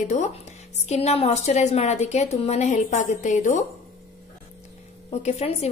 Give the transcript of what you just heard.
ಇದು ಸ್ಕಿನ್ನ ಮಾಯಶ್ಚರೈಸ್ ಮಾಡೋದಕ್ಕೆ ತುಂಬಾನೇ ಹೆಲ್ಪ್ ಆಗುತ್ತೆ ಇದು. Okay friends.